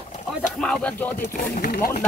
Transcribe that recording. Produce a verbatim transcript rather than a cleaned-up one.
អូយតែខ្មៅវាយកទីជួនមក។